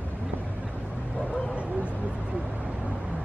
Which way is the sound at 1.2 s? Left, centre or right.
Left.